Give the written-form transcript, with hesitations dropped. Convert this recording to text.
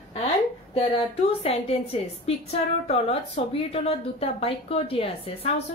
And there are two sentences. পিকচাৰৰ তলত, ছবিৰ তলত দুটা বাক্য দিয়া আছে, চাওচোন।